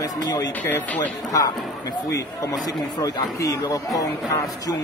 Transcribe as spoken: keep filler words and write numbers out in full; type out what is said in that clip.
Es mío y qué fue, ja, me fui como Sigmund Freud aquí, luego con Carl Jung.